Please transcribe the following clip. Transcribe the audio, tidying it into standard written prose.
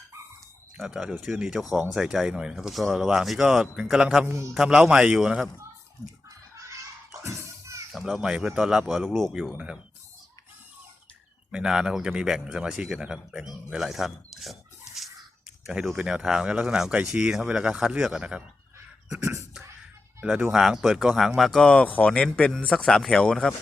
หน้าตาสดชื่นดีเจ้าของใส่ใจหน่อยนะครับแล้วก็ระหว่างนี้ก็กำลังทำเล้าใหม่อยู่นะครับ ทำเล้าใหม่เพื่อต้อนรับลูกๆอยู่นะครับ ไม่นานนะคงจะมีแบ่งสมาชิกกันนะครับ แบ่งหลายๆท่านนะครับ ก็ให้ดูเป็นแนวทางนะลักษณะของไก่ชีนะครับ เวลาการคัดเลือกนะครับ เวลาดูหางเปิดกอหางมาก็ขอเน้นเป็นสัก3แถวนะครับ